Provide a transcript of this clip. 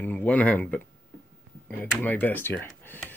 In one hand, but I'm gonna do my best here.